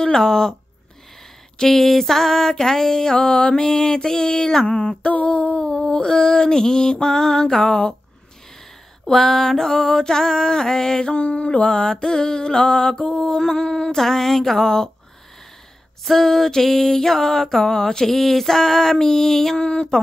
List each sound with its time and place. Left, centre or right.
0.0 s mantra: centre
1.7 s mantra: centre; by 4.9 s left
5.1 s music: left
5.6 s a sound: left
6.1 s mantra: left
9.0 s mantra: centre
11.1 s mantra: left
13.9 s mantra: centre
16.2 s mantra: centre
18.0 s mantra: centre
19.6 s mantra: left